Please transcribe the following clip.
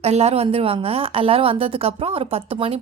எல்லாரும் வந்துருவாங்க. எல்லாரும் வந்ததுக்கப்புறம் ஒரு 10 மணி.